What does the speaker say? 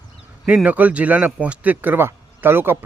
નકલ જિલ્લાને પહોંચતી કરવા તાલુકા.